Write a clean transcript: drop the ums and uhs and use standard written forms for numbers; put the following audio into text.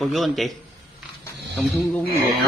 Cô chú anh chị. Công xuống cũng.